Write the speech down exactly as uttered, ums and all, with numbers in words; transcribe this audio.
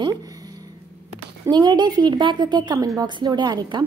നിങ്ങളുടെ ഫീഡ്ബാക്കൊക്കെ കമൻറ്റ് ബോക്സിലൂടെ അറിയിക്കാം.